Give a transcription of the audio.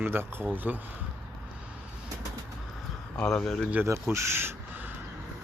Dakika oldu. Ara verince de kuş.